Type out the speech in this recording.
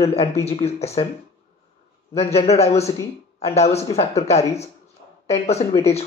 and PGPSM. Then gender diversity and diversity factor carries 10% weightage